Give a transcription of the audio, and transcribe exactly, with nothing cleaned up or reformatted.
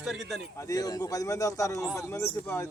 అది ఇంకో పది మంది వస్తారు, పది మంది వచ్చి.